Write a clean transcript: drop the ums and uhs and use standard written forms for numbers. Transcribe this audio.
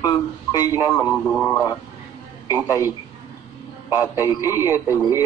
Hư phi nên mình dùng kiện tỳ là tỳ khí tỳ vị.